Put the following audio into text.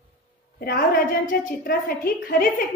रावराजांच्या चित्रासाठी खरेच एक.